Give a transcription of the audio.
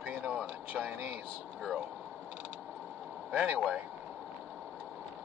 Filipino and a Chinese girl. Anyway.